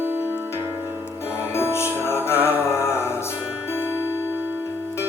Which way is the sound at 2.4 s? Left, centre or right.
Right.